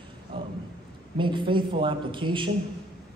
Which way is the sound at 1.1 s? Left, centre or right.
Centre.